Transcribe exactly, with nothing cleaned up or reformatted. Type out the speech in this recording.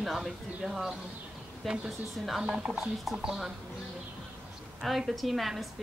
Dynamik, die wir haben. Ich denke, das ist in anderen Clubs nicht so vorhanden wie hier. I like the team atmosphere.